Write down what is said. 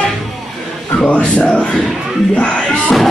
Cross out the eyes.